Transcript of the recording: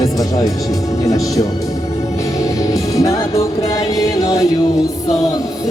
Незважаючи ні на що. Над Україною сонце.